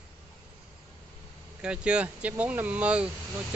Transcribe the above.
Ok chưa? Chép 450.